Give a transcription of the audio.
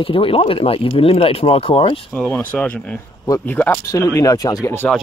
You can do what you like with it, mate. You've been eliminated from our quarries. Well, I want a sergeant here. Well, you've got absolutely no chance of getting a sergeant.